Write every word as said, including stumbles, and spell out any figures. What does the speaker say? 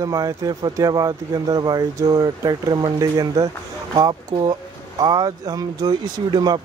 हम आए थे फतेहाबाद के अंदर भाई, जो ट्रैक्टर मंडी के अंदर। आपको आज हम जो इस वीडियो में।